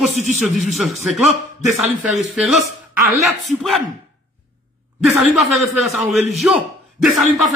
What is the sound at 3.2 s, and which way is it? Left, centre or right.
Speech, centre.